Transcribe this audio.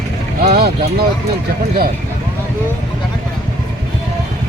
ధర్నా వచ్చిందని చెప్పండి సార్.